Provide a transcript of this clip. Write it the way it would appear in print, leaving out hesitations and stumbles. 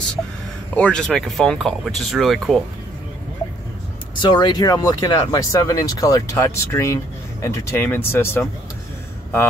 Or just make a phone call, which is really cool. So right here I'm looking at my 7-inch color touchscreen entertainment system.